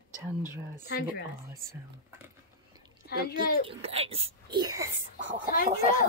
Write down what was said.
Tundra is so awesome. Tundra, you guys. Yes. Tundra.